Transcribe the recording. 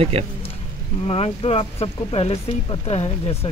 क्या मांग तो आप सबको पहले से ही पता है, जैसा।